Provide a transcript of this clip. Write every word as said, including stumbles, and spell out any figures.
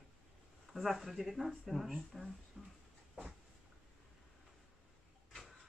Завтра девятнадцатое, Мгм. ноль шестое. Всё.